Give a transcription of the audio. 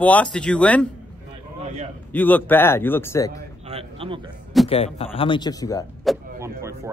Boss, did you win? Yeah. You look bad. You look sick. I'm okay. Okay. How many chips you got? 1.4.